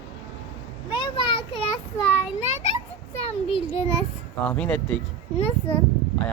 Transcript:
Merhaba arkadaşlar. Nereden tutsam bildiniz? Tahmin ettik. Nasıl?